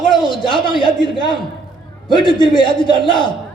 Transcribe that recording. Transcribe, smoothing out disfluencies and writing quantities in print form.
அவ்வளவு ஜாமான் ஏத்திருக்கான், போயிட்டு திரும்பி ஏத்திட்டான்ல.